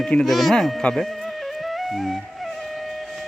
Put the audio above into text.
কিনে দেবেন, হ্যাঁ, খাবে। হুম।